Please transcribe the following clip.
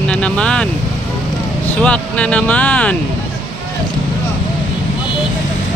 Na naman. Swak na naman.